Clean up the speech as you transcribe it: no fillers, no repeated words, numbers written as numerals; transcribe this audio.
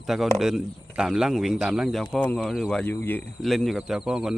ถ้าเขาเดินตามหลังวิ่งตามหลังเจ้าของก็หรือว่าอยู่เล่นอยู่กับเจ้าของก็